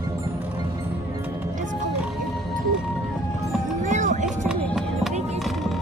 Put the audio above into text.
It's two little instruments and a big instrument.